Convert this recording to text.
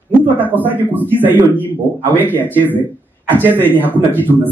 Mtu atakosaje kusikiza hiyo nyimbo aweke acheze, acheze yenye hakuna kitu.